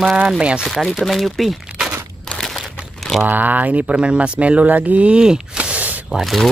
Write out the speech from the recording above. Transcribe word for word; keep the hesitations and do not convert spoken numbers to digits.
Banyak sekali permen Yupi. Wah, ini permen marshmallow lagi. Waduh.